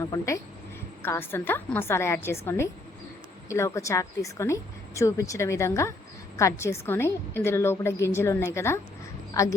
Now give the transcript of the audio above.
అనుకుంటే కాస్తంత మసాలా యాడ్ చేసుకోండి. ఇలా ఒక చాక్ తీసుకొని చూపించిన విధంగా కట్ చేసుకొని ఇందులో లోపల గింజలు ఉన్నాయి కదా, ఆ.